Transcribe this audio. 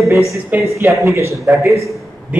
Basis पे इसकी application, that is.